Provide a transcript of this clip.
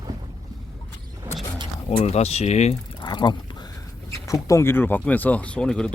자, 오늘 다시 약간 북동 기류로 바꾸면서 손이 그래도.